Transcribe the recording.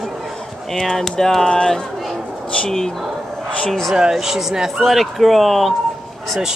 And she's an athletic girl, so she.